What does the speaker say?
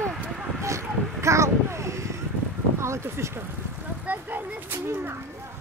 Karl. Ale to slyška. No tak ne.